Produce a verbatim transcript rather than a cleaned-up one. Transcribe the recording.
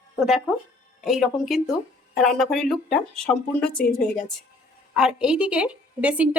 তো দেখো, এই রকম কিন্তু রান্নাঘরের লুকটা সম্পূর্ণ চেঞ্জ হয়ে গেছে। আর এইদিকে বেসিনটা।